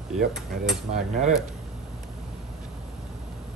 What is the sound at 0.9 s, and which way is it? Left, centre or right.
Cutlery, centre.